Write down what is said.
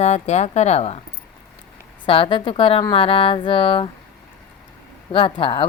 त्या करावा. सार्थ तुकाराम महाराज गाथा.